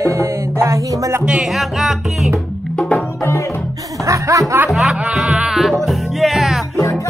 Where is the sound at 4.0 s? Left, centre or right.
Right.